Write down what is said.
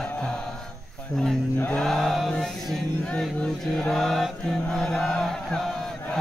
Punjab Sindh Gujarat Maratha.